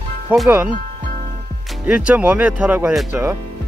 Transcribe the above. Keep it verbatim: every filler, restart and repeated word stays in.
폭은 일 점 오 미터라고 하였죠.